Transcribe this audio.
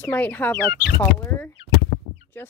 Might have a collar just